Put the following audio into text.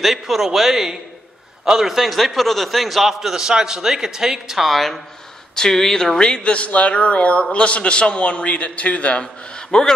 They put away other things. They put other things off to the side so they could take time to either read this letter or listen to someone read it to them. We're going